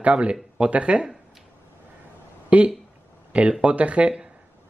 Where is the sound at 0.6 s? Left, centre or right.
Right.